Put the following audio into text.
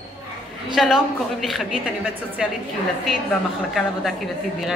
שלום, קוראים לי חגית, אני עובדת סוציאלית קהילתית במחלקה לעבודה קהילתית בעיריית.